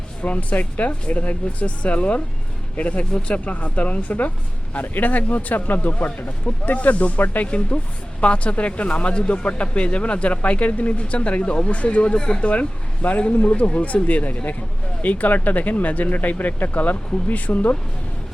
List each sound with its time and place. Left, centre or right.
0.2 s speech: left
3.0 s speech: left
3.2 s speech: left
4.7 s speech: left
6.5 s speech: left
6.8 s speech: left
7.4 s speech: left
12.0 s speech: left
12.5 s speech: left
15.7 s speech: left